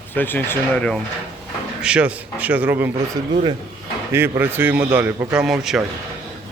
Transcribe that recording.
Все чинчинарем. Щас робимо процедури і працюємо далі, поки мовчать.